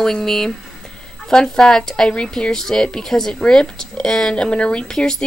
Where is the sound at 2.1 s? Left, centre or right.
Left.